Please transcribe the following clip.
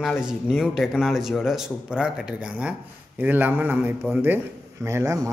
New டெக்னாலஜியோட சூப்பராக கட்டியிருக்காங்க. இது இல்லாமல் நம்ம இப்போ வந்து மேலே.